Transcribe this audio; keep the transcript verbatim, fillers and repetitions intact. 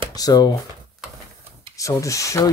So, so I'll just show you.